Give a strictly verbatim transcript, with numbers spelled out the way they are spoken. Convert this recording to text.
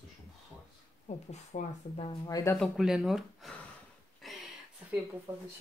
Și o pufoasă. O pufoasă, da. Ai dat-o cu Lenor? Să fie pufoasă și